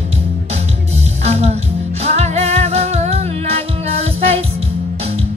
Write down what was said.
I'm a hot air balloon, I can go to space.